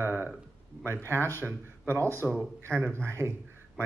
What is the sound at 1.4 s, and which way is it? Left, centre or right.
A man's voice, right.